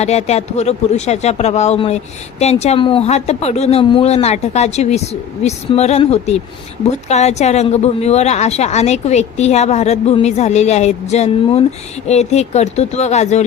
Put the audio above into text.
त्या थोर पुरुषाच्या प्रभावामुळे त्यांच्या मोहात पडून मूळ नाटकाचे विस्मरण होते. भूतकाळाच्या रंगभूमीवर अशा अनेक व्यक्ती ह्या भारतभूमी झालेल्या आहेत. जन्मून येथे कर्तृत्व गाजवले.